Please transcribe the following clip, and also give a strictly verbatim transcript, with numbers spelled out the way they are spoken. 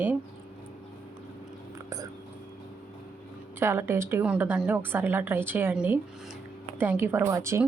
చాలా టేస్టీగా ఉంటుందండి. ఒకసారి ఇలా ట్రై చేయండి. Thank you for watching.